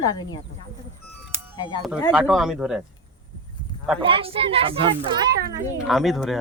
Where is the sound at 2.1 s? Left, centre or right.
Centre.